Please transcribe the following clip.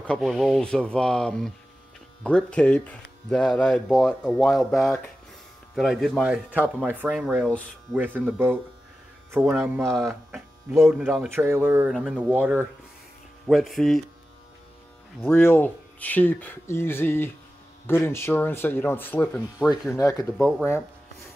A couple of rolls of Griptape that I had bought a while back that I did my top of my frame rails with in the boat for when I'm loading it on the trailer and I'm in the water, wet feet, real cheap, easy, good insurance that you don't slip and break your neck at the boat ramp.